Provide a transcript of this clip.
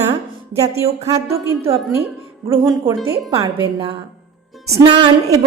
জাতীয় খাদ্য কিন্তু আপনি গ্রহণ করতে পারবেন না। স্নান এবং